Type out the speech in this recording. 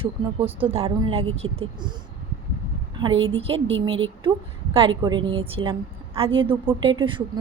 শুকনো পোস্ত দারুণ লাগে খেতে। আর এইদিকে ডিমের একটু কারি করে নিয়েছিলাম। আজকে দুপুরটা একটু শুকনো।